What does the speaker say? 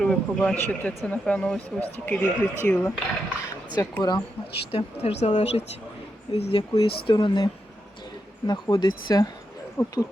Ви побачите, це, напевно, ось тільки відлетіла ця кора. Бачите, теж залежить, з якої сторони знаходиться. Отут.